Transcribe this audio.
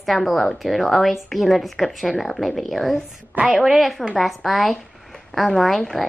Down below too. It'll always be in the description of my videos. I ordered it from Best Buy online, but